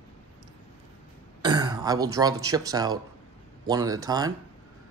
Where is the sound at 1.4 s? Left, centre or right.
Centre.